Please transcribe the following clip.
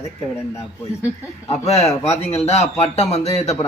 கதைக்க விடண்டா போய். அப்ப பாத்தீங்கன்னா பட்டம் வந்து ஏத்த.